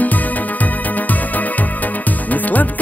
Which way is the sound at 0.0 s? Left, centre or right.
Left.